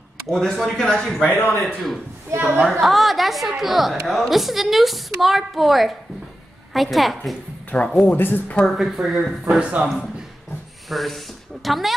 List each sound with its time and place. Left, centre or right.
0.3 s speech: centre
1.2 s speech: left
1.7 s speech: centre
8.0 s speech: left
8.6 s speech: centre
9.6 s a man's voice: centre
10.9 s speech: centre